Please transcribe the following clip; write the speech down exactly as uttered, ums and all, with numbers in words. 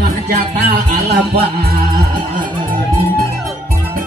Jatah alapan.